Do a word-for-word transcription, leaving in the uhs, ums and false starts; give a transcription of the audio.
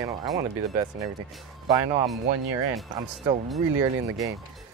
You know, I want to be the best in everything, but I know I'm one year in. I'm still really early in the game.